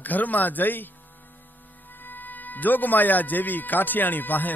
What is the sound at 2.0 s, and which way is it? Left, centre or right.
Music, left.